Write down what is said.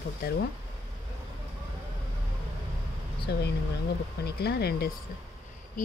போட்டு தருவோம். ஸோ வேணுங்கிறவங்க புக் பண்ணிக்கலாம். ரெண்டு.